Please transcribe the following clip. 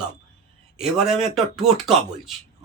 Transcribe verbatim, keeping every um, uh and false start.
এবারে আমি একটা টোটকা বলছি।